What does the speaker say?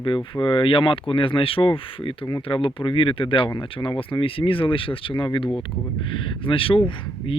Я матку не знайшов, і тому треба було перевірити, де вона, чи вона в основній сім'ї залишилась, чи вона в відводку. Знайшов її.